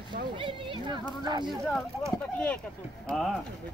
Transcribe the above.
Мне за рулем нельзя, у вас наклейка тут. Ага.